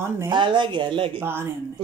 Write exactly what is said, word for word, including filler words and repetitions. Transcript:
బాగున్నాయి. అలాగే అలాగే. బాగానే ఉన్నాయి.